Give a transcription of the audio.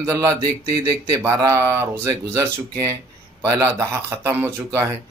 अल्हम्दुलिल्लाह देखते ही देखते 12 रोज़े गुजर चुके हैं, पहला दहा ख़त्म हो चुका है।